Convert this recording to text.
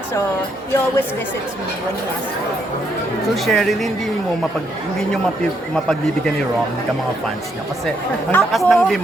So he always visits me when he has time. So Sheryl, hindi niyo mapagbibigyan ni Romnick ang mga fans niyo kasi ang lakas ng